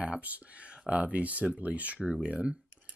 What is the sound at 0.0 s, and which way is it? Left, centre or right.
Speech, right.